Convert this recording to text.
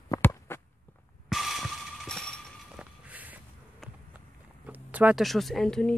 Zweiter Schuss Anthony.